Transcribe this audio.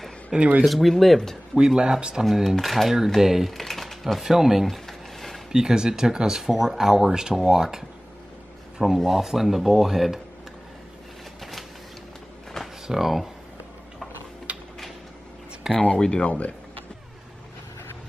Anyways, because we lived. We lapsed on an entire day of filming because it took us 4 hours to walk from Laughlin to Bullhead. So it's kind of what we did all day.